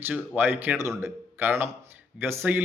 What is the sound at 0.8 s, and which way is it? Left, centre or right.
Speech, right.